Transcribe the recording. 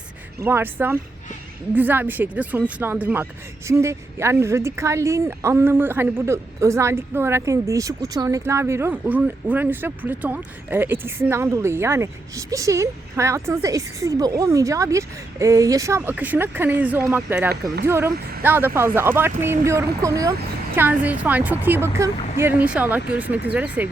Varsa güzel bir şekilde sonuçlandırmak. Şimdi yani radikalliğin anlamı, hani burada özellikle olarak hani değişik uç örnekler veriyorum. Uranüs ve Plüton etkisinden dolayı. Yani hiçbir şeyin hayatınızda eskisi gibi olmayacağı bir yaşam akışına kanalize olmakla alakalı diyorum. Daha da fazla abartmayayım diyorum konuyu. Kendinize lütfen çok iyi bakın. Yarın inşallah görüşmek üzere sevgiler.